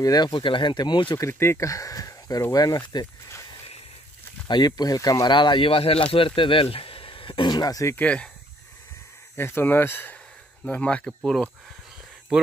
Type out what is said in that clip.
Videos porque la gente mucho critica, pero bueno, allí pues el camarada, allí va a ser la suerte de él. Así que esto no es más que puro.